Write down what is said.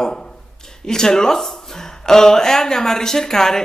Il cellulose e andiamo a ricercare.